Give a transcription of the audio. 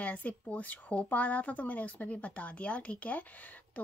ऐसे पोस्ट हो पा रहा था तो मैंने उसमें भी बता दिया, ठीक है। तो।